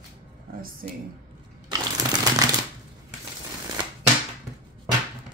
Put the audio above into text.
Let's see.